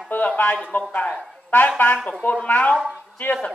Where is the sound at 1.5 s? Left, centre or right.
Left.